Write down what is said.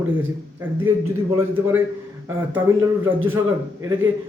পড়ে গেছে। একদিকে যদি বলা যেতে পারে তামিলনাড়ুর রাজ্য সরকার এটাকে।